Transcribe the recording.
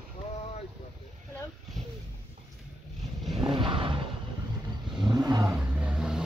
Hello.